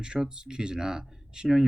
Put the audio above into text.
Short squeeze나 신용.